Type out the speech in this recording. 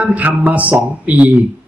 ทำมา2 ปี